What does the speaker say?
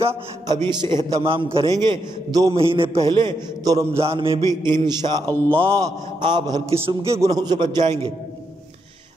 अभी से एहतमाम करेंगे 2 महीने पहले, तो रमज़ान में भी इंशाअल्लाह आप हर किस्म के गुनाहों से बच जाएंगे।